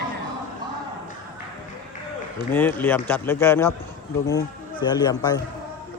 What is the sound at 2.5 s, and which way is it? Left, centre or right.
Speech, centre.